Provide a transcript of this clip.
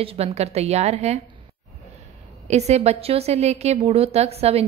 बनकर तैयार है। इसे बच्चों से लेके बूढ़ों तक सब।